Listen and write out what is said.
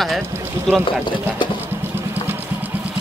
है तो तुरंत काट लेता है।